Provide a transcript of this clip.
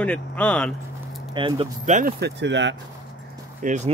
It on, and the benefit to that is